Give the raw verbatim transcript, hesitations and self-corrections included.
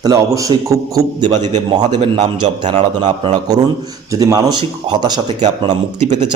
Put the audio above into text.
তাহলে অবশ্যই খুব খুব দেবাদিদেব মহাদেবের নাম জপ, ধ্যান, আরাধনা আপনারা করুন। যদি মানসিক হতাশা থেকে আপনারা মুক্তি পেতে চান।